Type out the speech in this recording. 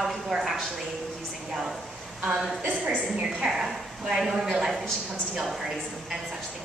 People are actually using Yelp. This person here, Kara, who I know in real life because she comes to Yelp parties and such things.